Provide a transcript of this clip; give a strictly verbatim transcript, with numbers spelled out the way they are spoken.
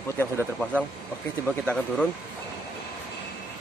Yang sudah terpasang. Oke, coba kita akan turun.